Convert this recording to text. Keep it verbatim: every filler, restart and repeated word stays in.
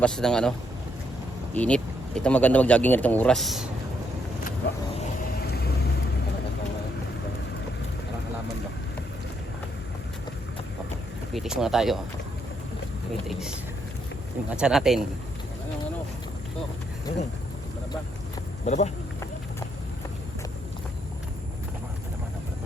Basta ng ano, init. Ito maganda mag-jogging itong oras. Parang halaman ba? Pitix muna tayo. Pitix. Yung mga tiyan natin. Ano, ano? Ito. Ano ba? Ba ba?